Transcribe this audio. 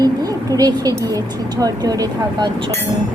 দিয়ে একটু রেখে দিয়েছি ঝরঝরে থাকার জন্য।